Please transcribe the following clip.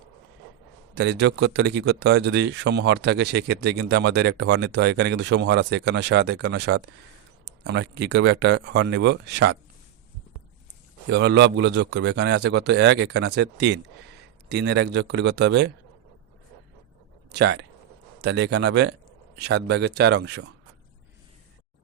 তাহলে যোগ করতে হলে কী করতে হয়? যদি সমহর থাকে সেক্ষেত্রে কিন্তু আমাদের একটা হর নিতে হয়। এখানে কিন্তু সমহর আছে, এখানে 7, এখানে 7। আমরা কী করবো? একটা হর নিব 7। এবার আমরা লবগুলো যোগ করবো। এখানে আছে কত? 1, এখানে আছে 3। 3-এর 1 যোগ করলে কত হবে? 4। তাহলে এখানে হবে 7 ভাগের 4 অংশ।